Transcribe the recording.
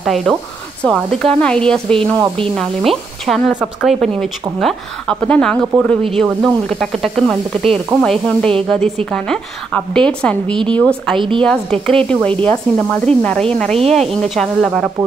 ஆகிடும். ஸோ அதுக்கான ஐடியாஸ் வேணும் அப்படின்னாலுமே சேனலை சப்ஸ்கிரைப் பண்ணி வச்சுக்கோங்க. அப்போ தான் நாங்கள் போடுற வீடியோ வந்து உங்களுக்கு டக்கு டக்குன்னு வந்துக்கிட்டே இருக்கும். Vaikunta ஏகாதசிக்கான updates and videos, ideas, decorative ideas இந்த மாதிரி நிறைய நிறைய எங்கள் சேனலில் வரப்போகுது.